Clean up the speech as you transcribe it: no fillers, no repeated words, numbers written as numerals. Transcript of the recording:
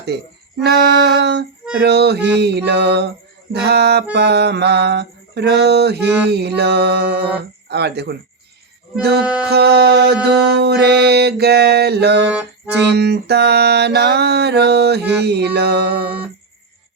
না রহিল, ধাপা মা রহিল। আবার দেখুন, দুঃখ দূরে গেল, চিন্তা না রহিল।